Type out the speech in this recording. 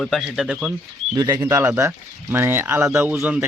ওই পাশেরটা দেখুন, দুইটা কিন্তু আলাদা, মানে আলাদা ওজন।